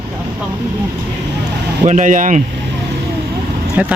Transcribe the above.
อ้วนได้ยัง ให้ตา